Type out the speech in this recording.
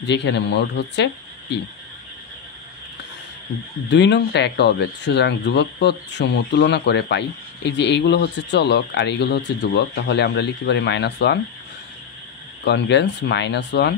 যেখানে মোড হচ্ছে পি। দুই নংটা একটা অভেদ, সুতরাং ধ্রুবক পদ সমূহ তুলনা করে পাই, এই যে এইগুলো হচ্ছে চলক আর এইগুলো হচ্ছে ধ্রুবক, তাহলে আমরা লিখতে পারি -1 কনগ্রুয়েন্স -1।